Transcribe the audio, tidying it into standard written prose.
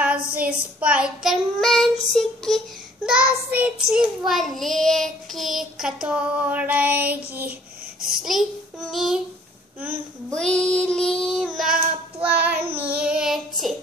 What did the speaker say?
Даже спайдерменчики, даже человеки, которые шли, были на планете.